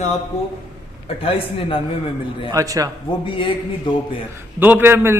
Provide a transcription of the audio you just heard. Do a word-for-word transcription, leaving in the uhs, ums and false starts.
आपको अट्ठाईस निन्यानवे में मिल रहे हैं। अच्छा, वो भी एक नहीं दो पेयर, दो पेयर मिल।